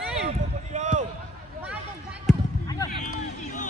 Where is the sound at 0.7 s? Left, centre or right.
Right.